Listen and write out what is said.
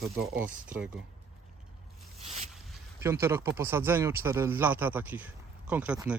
Do ostrego. Piąty rok po posadzeniu, 4 lata takich konkretnych.